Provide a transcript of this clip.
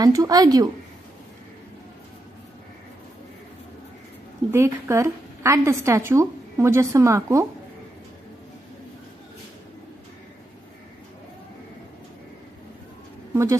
To argue. देखकर, eight the statue, मुजस्समा को,